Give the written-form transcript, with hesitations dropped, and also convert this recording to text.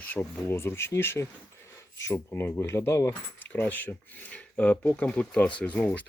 Щоб було зручніше, щоб воно виглядало краще. По комплектації, знову ж.